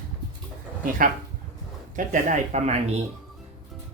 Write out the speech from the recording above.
นี่ครับ ก็จะได้ประมาณนี้